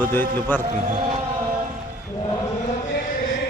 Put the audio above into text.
બધું એટલું પાર્કિંગ છે.